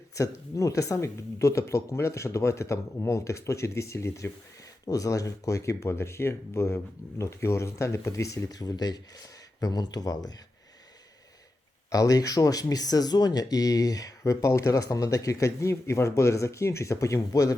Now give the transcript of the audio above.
Це, ну, те саме, як до теплоакумулятора, ще додати там, умовно, тих 100 чи 200 літрів. Ну, залежно від кого який бойлер є, бо, ну, такий горизонтальний по 200 літрів людей ми монтували. Але якщо ваш міжсезоння і ви палите раз там на декілька днів, і ваш бойлер закінчується, потім бойлер.